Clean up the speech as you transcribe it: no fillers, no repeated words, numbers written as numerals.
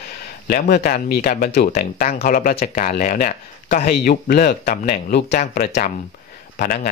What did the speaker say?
และเมื่อการมีการบรรจุแต่งตั้งเข้ารับราชการแล้วเนี่ยก็ให้ยุบเลิกตำแหน่งลูกจ้างประจำ พนักงาน